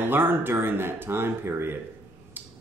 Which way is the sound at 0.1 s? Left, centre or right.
Right.